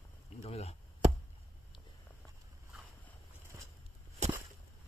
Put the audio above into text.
ダメだ。